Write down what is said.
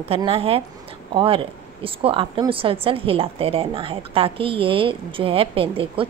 करना है और इसको आपने मुसलसल हिलाते रहना है ताकि ये जो है पेंदे को।